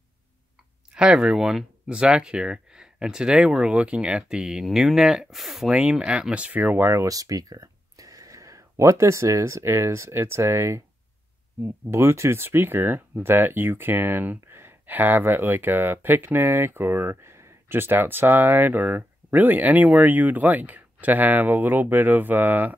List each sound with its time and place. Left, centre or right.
0.9 s speech: centre
1.9 s speech: centre
5.7 s speech: centre
6.8 s speech: right
7.1 s speech: right
11.9 s speech: right